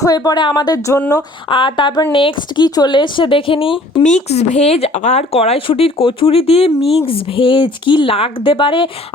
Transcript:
হয়ে পড়ে আমাদের জন্য। আর তারপর নেক্সট কি চলে এসছে দেখে নি, মিক্স ভেজ আর কড়াইশুটির কচুরি দিয়ে মিক্স ভেজ, কি লাগতে পারে।